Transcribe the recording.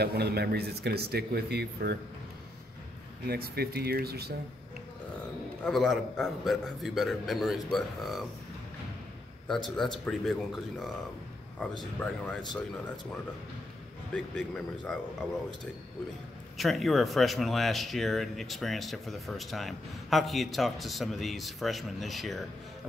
That one of the memories that's going to stick with you for the next 50 years or so? I have a few better memories, but that's a pretty big one because, you know, obviously bragging rights. So, you know, that's one of the big, big memories I would always take with me. Trent, you were a freshman last year and experienced it for the first time. How can you talk to some of these freshmen this year?